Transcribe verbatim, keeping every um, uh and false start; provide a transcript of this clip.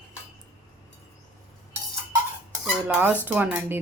So last one అండి.